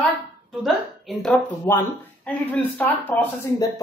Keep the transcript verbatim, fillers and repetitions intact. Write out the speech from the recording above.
To the interrupt one, and it will start processing that.